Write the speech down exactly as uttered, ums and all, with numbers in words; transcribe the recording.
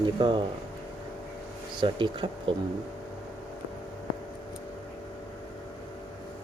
นี้ก็ สวัสดีครับผม